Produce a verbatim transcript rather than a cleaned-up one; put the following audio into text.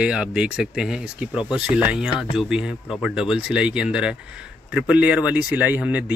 आप देख सकते हैं इसकी प्रॉपर सिलाइयाँ जो भी हैं प्रॉपर डबल सिलाई के अंदर है। ट्रिपल लेयर वाली सिलाई हमने दी।